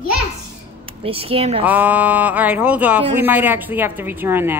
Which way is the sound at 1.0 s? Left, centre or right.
Right.